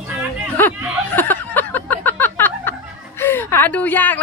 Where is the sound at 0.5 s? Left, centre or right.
Centre.